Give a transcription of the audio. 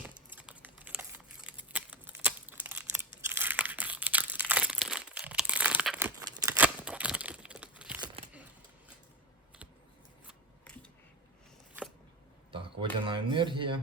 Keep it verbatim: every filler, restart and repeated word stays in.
Так, водяна енергія.